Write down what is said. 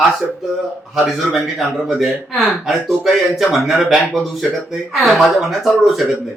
हा शब्द हा रिझर्व्ह बँकेच्या अंडरमध्ये आहे आणि तो काही यांच्या म्हणण्याने बँक बंद होऊ शकत नाही किंवा माझ्या म्हणण्याने चालू राहू शकत नाही.